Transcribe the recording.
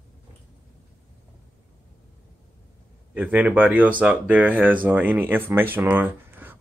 If anybody else out there has any information on